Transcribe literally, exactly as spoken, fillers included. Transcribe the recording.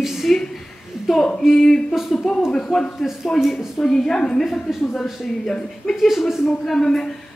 Всі, то і поступово виходити з тої, з тої ями, ми фактично зараз ще й в ямі. Ми тішимося окремими.